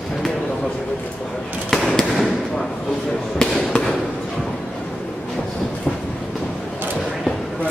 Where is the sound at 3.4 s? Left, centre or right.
Centre.